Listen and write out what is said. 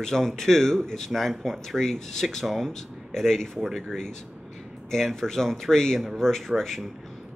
For zone 2, it's 9.36 ohms at 84 degrees. And for zone 3, in the reverse direction,